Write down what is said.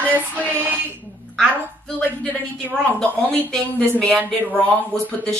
Honestly, I don't feel like he did anything wrong. The only thing this man did wrong was put this